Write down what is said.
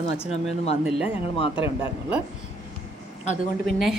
അച്ഛനും അമ്മയൊന്നും വന്നില്ല, ഞങ്ങൾ മാത്രമേ ഉണ്ടായിരുന്നുള്ളൂ. അതുകൊണ്ട് പിന്നെ.